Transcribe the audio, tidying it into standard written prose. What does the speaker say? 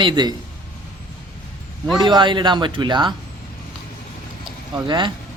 ഇത് മുടി വായിലിടാൻ പറ്റൂല. ഓക്കെ.